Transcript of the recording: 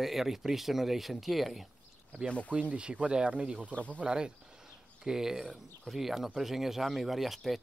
Il ripristino dei sentieri. Abbiamo 15 quaderni di cultura popolare che così hanno preso in esame i vari aspetti.